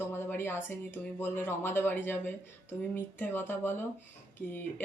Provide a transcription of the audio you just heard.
তোমাদের বাড়ি আসেনি, তুমি বললে রমাদের বাড়ি যাবে, তুমি মিথ্যে কথা বলো কি।